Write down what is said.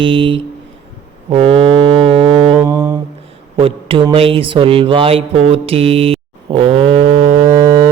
ஓம் ஒற்றுமை சொல்வாய் போற்றி. ஓம்.